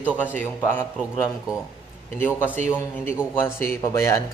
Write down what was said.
Ito kasi yung paangat program ko, hindi ko kasi pabayaan.